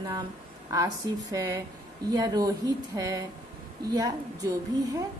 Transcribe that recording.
नाम आसिफ है या रोहित है या जो भी है।